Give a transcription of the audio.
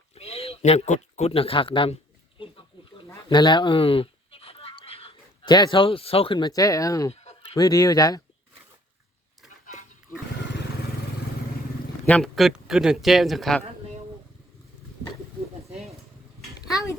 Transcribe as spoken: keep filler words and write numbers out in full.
ยังกุดกุดนะคักดำนั่นแล้วเออ เจ๊โซโซขึ้นมาเจ๊เออวิดีโอจ้ะ ยำกึดกึดนะเจ๊มันจะคัก How.